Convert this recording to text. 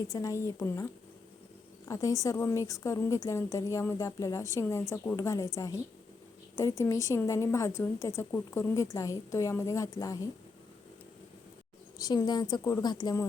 नाही आहे पुन्हा. आता हे सर्व मिक्स करून घेतल्यानंतर यामध्ये आपल्याला शेंगदाण्याचा कूट घालायचा आहे. तर इथे मी शेंगदाणे भाजून त्याचा कूट करून घेतला आहे, तो यामध्ये घातला आहे. शेंगदाण्याचा कूट घातल्यामुळे.